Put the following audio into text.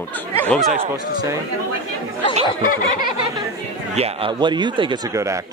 What was I supposed to say? Yeah, what do you think is a good actor?